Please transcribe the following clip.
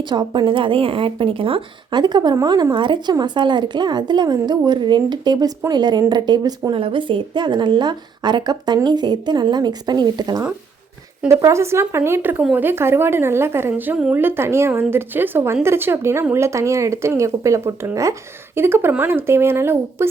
சாப் பண்ணது அதையும் ஆட் பண்ணிக்கலாம். அதுக்கப்புறமா நம்ம அரைச்ச மசாலா இருக்குல்ல, அதில் வந்து ஒரு 2 டேபிள் ஸ்பூன் இல்லை 2.5 டேபிள் ஸ்பூன் அளவு சேர்த்து அதை நல்லா அரை கப் தண்ணி சேர்த்து நல்லா மிக்ஸ் பண்ணி விட்டுக்கலாம். இந்த ப்ராசஸ்லாம் பண்ணிகிட்டு இருக்கும் போதே கருவாடு நல்லா கரைஞ்சி முள் தனியாக வந்துருச்சு. ஸோ வந்துருச்சு அப்படின்னா முள்ளை தனியாக எடுத்து நீங்கள் குப்பையில் போட்டுருங்க. இதுக்கப்புறமா நம்ம தேவையான அளவு உப்பு.